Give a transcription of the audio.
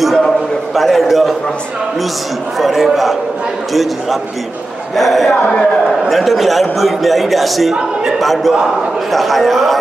Palais d'Or, Luzi Forever, Dieu du rap game. Nantɔ mi la do mi la yi ɖe ase ekpa ɖɔ.